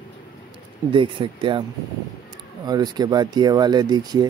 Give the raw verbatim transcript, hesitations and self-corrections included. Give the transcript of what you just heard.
देख सकते हैं आप। और उसके बाद ये वाले देखिए।